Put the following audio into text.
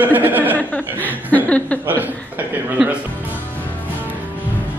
I can't remember the rest.